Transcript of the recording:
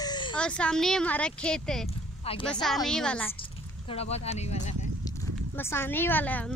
और सामने हमारा खेत है, बस आने ही वाला है, थोड़ा बहुत आने ही वाला है, बस आने ही वाला है।